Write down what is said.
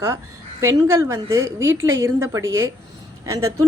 பெண்கள் வந்து வீட்டில் இருந்தபடியே அந்த துணி.